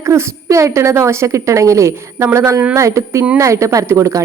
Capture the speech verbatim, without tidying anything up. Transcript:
Crispy ആയിട്ടുള്ള ദോശ കിട്ടണമെങ്കിലേ നമ്മൾ നന്നായിട്ട് തിന്നായിട്ട് പരത്തി കൊടുക്കുക.